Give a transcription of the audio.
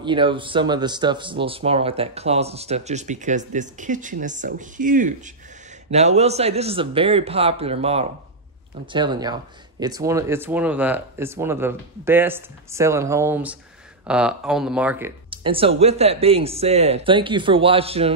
You know, some of the stuff is a little smaller, like that closet stuff, just because this kitchen is so huge. Now, I will say this is a very popular model. I'm telling y'all, it's one of the best selling homes on the market. And so with that being said, thank you for watching.